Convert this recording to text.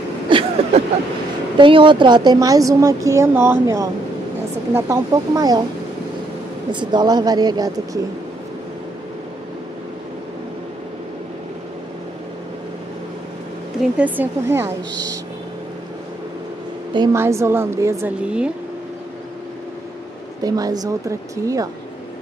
Tem outra, ó. Tem mais uma aqui enorme, ó. Essa aqui ainda tá um pouco maior. Esse dólar variegata aqui. R$ 35. Tem mais holandesa ali. Tem mais outra aqui, ó.